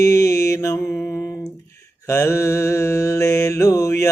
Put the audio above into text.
హల్లెలూయా.